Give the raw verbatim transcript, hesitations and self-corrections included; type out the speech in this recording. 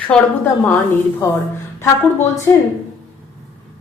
সর্বদা মা নির্ভর। ঠাকুর বলছেন।